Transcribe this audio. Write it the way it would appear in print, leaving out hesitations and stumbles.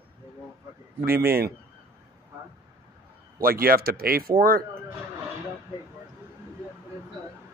They won't fucking. What do you mean? Huh? Like you have to pay for it? No. You don't pay for it. It's a